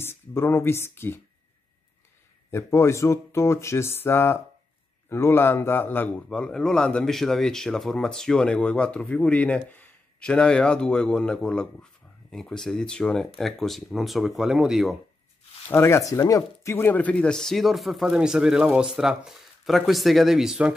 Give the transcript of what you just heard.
Bronowiski. E poi sotto c'è sta l'Olanda, la curva. L'Olanda invece di averci la formazione con le quattro figurine, ce n'aveva due con la curva. In questa edizione è così, non so per quale motivo. Allora ragazzi, la mia figurina preferita è Seedorf, fatemi sapere la vostra fra queste che avete visto. Anche